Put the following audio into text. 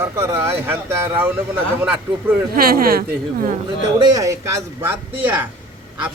দরকার হয় হ্যাঁ রাউন্ড না, যেমন একটু উপরে উড়াইতে হইব, উড়াইয়া এই কাজ বাদ দিয়া।